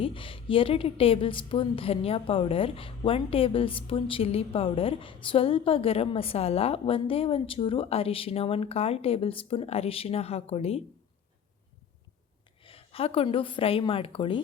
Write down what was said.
2 table spoon ಧನಿಯಾ powder, 1 table spoon chilli powder, ಸ್ವಲ್ಪ ಗರಂ ಮಸಾಲ, ಒಂದೇ ಒಂಚೂರು ಅರಿಶಿನ, 1/4 ಟೇಬಲ್ ಸ್ಪೂನ್ ಅರಿಶಿನ ಹಾಕ್ಕೊಳ್ಳಿ. ಹಾಕ್ಕೊಂಡು ಫ್ರೈ ಮಾಡ್ಕೊಳ್ಳಿ.